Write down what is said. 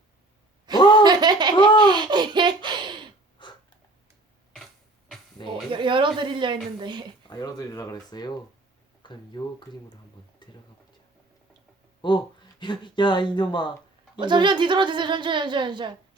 네. 열어드리려 했는데. 아, 열어드리라 그랬어요. 그럼 요 그림으로 한번 들어가 보자. 오, 야, 이놈아. 잠시만 뒤돌아주세요. 잠시만, 잠시만, 잠시만.